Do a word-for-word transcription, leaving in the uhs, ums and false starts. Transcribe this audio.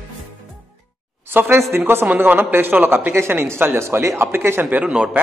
So friends, దీనికోసం ముందుగా మనం ప్లే స్టోర్ లో ఒక అప్లికేషన్ ఇన్స్టాల్ చేసుకోవాలి. అప్లికేషన్ పేరు నోట్ ప్యాడ్.